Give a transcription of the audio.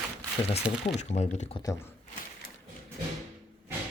Це ж на сороковочку має бути котел.